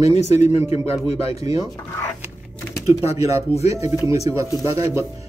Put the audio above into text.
Men ni se li menm ke m pral voye bay kliyan. Tout papye l apwouve, epi tou m resevwa tout bagay, but.